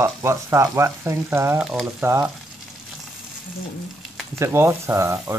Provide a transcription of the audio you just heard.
What's that wet thing there? All of that? Is it water or